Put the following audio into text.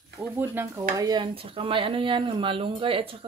Ubod ng kawayan. Tsaka may ano yan, malunggay at saka